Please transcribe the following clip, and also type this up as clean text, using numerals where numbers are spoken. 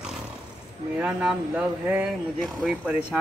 मेरा नाम लव है, मुझे कोई परेशान।